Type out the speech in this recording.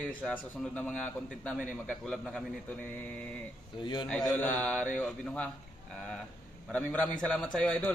Sa susunod na mga content namin, eh, magka-collab na kami nito ni So yun mga Idol idol. Rio Abinoha. Maraming maraming salamat sa iyo, Idol.